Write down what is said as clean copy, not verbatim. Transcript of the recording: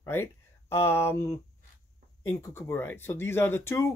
Right? In Kookaburra, right? So these are the two.